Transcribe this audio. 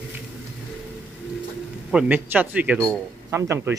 これめっちゃ熱いけど、サムジャンと一